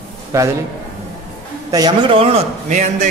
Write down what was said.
පැහැදිලි? දැන් යමෙකුට ඕන වුණොත් මේ ඇඳ.